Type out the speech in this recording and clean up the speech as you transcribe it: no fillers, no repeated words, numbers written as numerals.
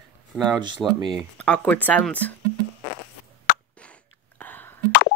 For now, just let me... Awkward silence.